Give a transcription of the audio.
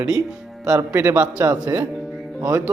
তার পেটে বাচ্চা আছে হয়তো।